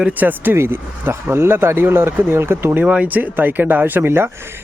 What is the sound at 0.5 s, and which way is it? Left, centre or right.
Speech, right.